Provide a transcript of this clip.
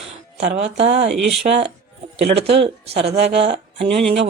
తర్వాత ఈశ్వ పిల్లడితో సరదాగా అన్యోన్యంగా.